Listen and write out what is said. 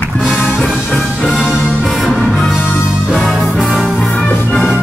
(no speech)